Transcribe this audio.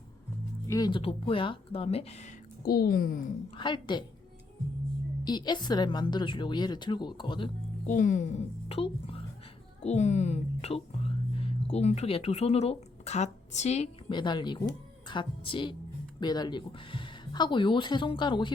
이게 이제 도포야. 그 다음에 꿍 할 때 이 S라인 만들어 주려고 얘를 들고 올 거거든. 꿍, 툭, 꿍, 툭, 꿍, 툭. 두 손으로 같이 매달리고 같이 매달리고 하고 요 세 손가락으로.